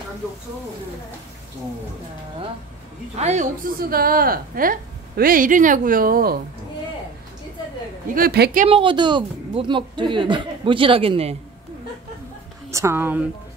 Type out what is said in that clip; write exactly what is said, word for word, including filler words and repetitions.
딴 게 없어. 어. 자. 아니, 옥수수가, 예? 왜 이러냐고요. 이거 백 개 먹어도 못 먹, 저기, 모자라겠네. 참.